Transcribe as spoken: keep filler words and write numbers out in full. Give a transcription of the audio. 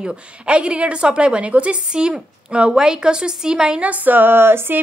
यो aggregate supply भनेको चाहिँ C Y equals to C minus.